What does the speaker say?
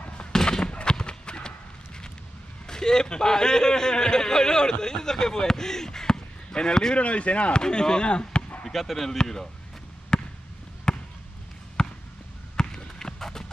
¡Epa! Me tocó el orto, ¿y eso qué fue? En el libro no dice nada. No dice nada. Fíjate en el libro.